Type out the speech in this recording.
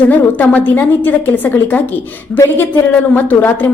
ಜನರು ತಮ್ಮ ದಿನನಿತ್ಯದ ಕೆಲಸಗಳಿಗಾಗಿ ಬೆಳಿಗ್ಗೆ ತೆರಳಲು ಮತ್ತು ರಾತ್ರಿ.